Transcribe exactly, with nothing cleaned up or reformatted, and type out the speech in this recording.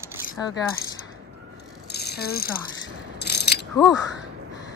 Oh gosh. Oh gosh. Whew.